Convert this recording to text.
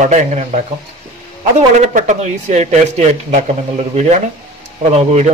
വട എങ്ങനെ ഉണ്ടാക്കാം, അത് വളരെ പെട്ടെന്ന് ഈസിയായി ടേസ്റ്റി ആയിട്ട് ഉണ്ടാക്കാം എന്നുള്ളൊരു വീഡിയോ ആണ്. അപ്പോൾ നമുക്ക് വീഡിയോ.